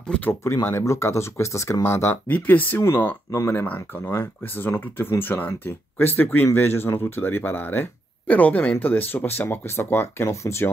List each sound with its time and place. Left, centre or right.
0.2 s speech: left
2.2 s speech: left
3.3 s speech: left